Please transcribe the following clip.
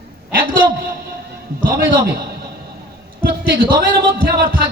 একদম দমে দমে, প্রত্যেক দমের মধ্যে আবার থাকবে।